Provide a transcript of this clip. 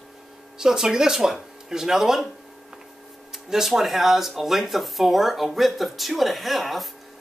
So let's look at this one. Here's another one. This one has a length of 4, a width of 2.5.